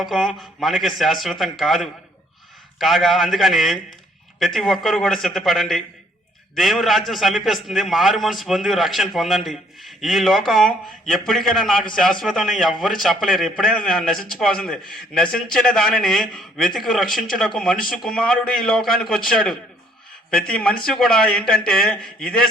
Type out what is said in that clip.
లోకం మనకి శాశ్వతం కాదు. కాగా అందుకని ప్రతి ఒక్కరూ కూడా సిద్ధపడండి. దేవుని రాజ్యం సమీపిస్తుంది. మారు మనసు పొంది రక్షణ పొందండి. ఈ లోకం ఎప్పటికైనా నాకు శాశ్వతం అని ఎవ్వరు చెప్పలేరు. ఎప్పుడైనా నశించిపోవాల్సింది. నశించిన దానిని వెతికి రక్షించుటకు మనిషి కుమారుడు ఈ లోకానికి వచ్చాడు. ప్రతి మనిషి కూడా ఏంటంటే ఇదే.